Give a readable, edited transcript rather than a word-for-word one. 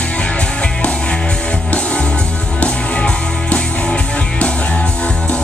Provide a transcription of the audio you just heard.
(no speech)